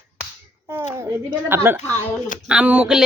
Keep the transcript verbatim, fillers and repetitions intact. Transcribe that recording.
আপনার আম্মুকে।